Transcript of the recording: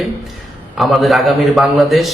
আমাদের আগামীর বাংলাদেশ।